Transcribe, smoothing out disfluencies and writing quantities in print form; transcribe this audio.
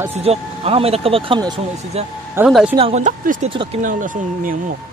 Sujok, anga mai dakgipa kam na·song ma·sija. Na·song da·suni angkon dakpile statue dakemna na·song niangmo.